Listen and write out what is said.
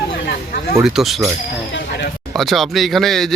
পরিতোষ রায়। আচ্ছা, আপনি এখানে এই যে